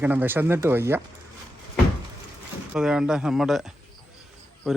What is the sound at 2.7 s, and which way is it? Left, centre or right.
Speech, centre.